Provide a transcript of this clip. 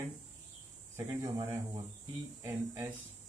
Second जो हमारा है वो PNS।